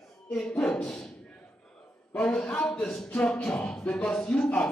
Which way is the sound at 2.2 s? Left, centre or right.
Left.